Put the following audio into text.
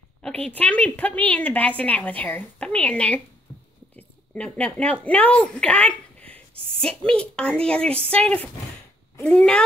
Okay, Tammy, put me in the bassinet with her. Put me in there. No, no, no, no, God. Sit me on the other side of... No.